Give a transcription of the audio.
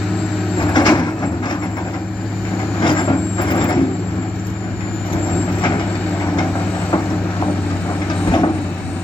(no speech)